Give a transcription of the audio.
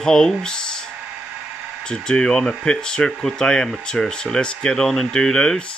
Holes to do on a pitch circle diameter. So let's get on and do those.